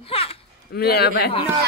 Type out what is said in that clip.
Mira, ve.